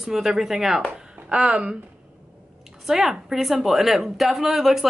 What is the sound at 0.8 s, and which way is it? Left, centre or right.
Speech, right.